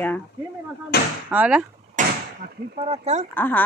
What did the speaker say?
Aquí, mira, Sandra. Ahora. Aquí para acá. Ajá.